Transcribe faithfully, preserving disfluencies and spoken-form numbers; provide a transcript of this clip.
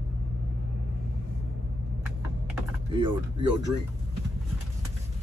Yo, yo, drink.